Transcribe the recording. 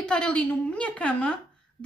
Deitar ali na minha cama.